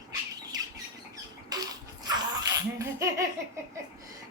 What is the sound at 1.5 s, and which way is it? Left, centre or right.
Laughter, centre.